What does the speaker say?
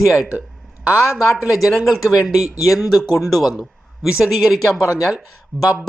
ആയിട്ട് ആ നാട്ടിലെ ജനങ്ങൾക്ക് വേണ്ടി എന്ത് കൊണ്ടുവന്നു? വിശദീകരിക്കാൻ പറഞ്ഞാൽ ബബ്ബ.